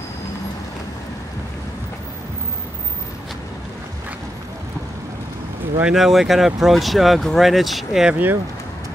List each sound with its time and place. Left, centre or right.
5.9 s speech: centre
8.1 s speech: right